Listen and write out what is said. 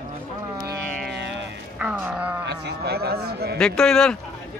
देख तो इधर।